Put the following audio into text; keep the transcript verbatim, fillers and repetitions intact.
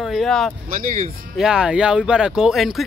Yeah. My niggas. Yeah, yeah, we better go and quick.